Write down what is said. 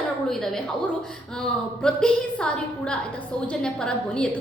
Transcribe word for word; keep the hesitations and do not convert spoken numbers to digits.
ಚಾನಲ್ಗಳು ಇದ್ದಾವೆ. ಅವರು ಪ್ರತಿ ಸಾರಿ ಕೂಡ ಆಯಿತಾ ಸೌಜನ್ಯ ಪರ ಧ್ವನಿ ಎತ್ತು.